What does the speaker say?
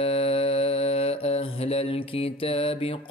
أهل الكتاب.